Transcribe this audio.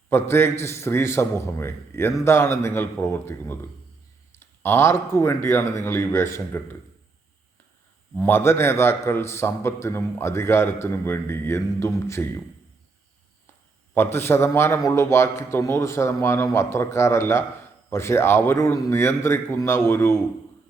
പ്രത്യേകിച്ച് സ്ത്രീ സമൂഹമേ, എന്താണ് നിങ്ങൾ പ്രവർത്തിക്കുന്നത്? ആർക്കു വേണ്ടിയാണ് നിങ്ങൾ ഈ വേഷം കെട്ട്? മതനേതാക്കൾ സമ്പത്തിനും അധികാരത്തിനും വേണ്ടി എന്തും ചെയ്യും. 10 ശതമാനമുള്ളൂ, ബാക്കി 90% അത്രക്കാരല്ല. പക്ഷെ അവർ നിയന്ത്രിക്കുന്ന ഒരു